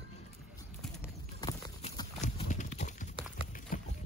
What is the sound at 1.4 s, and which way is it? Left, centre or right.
Clip-clop, centre.